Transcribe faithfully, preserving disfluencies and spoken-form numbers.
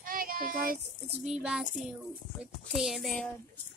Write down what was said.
Hey guys, it's me, Matthew, with T N N.